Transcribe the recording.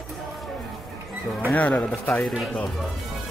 So, ngayon, lalabas tayo rito.